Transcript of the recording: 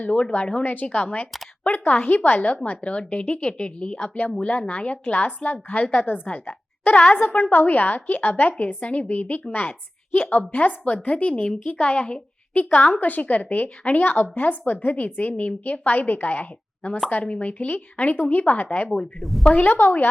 Load वाढवण्याची कामं आहेत. पण काही पालक मात्र डेडिकेटेडली आपल्या मुलांना या क्लासला घालतातच घालतात. तर आज आपण पाहूया की अबॅकस आणि वेदिक मॅथ्स ही अभ्यास पद्धती नेमकी काय आहे, ती काम कशी करते आणि या अभ्यास पद्धतीचे नेमके फायदे काय आहेत. नमस्कार, मी मैथिली आणि तुम्ही पाहताय बोलभिडू. पहिलं पाहूया.